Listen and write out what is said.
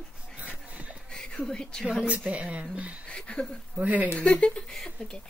Which one is It looks a bit, wait. Okay.